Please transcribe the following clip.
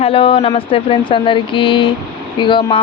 Hello నమస్తే friends అందరికీ. ఇగో మా.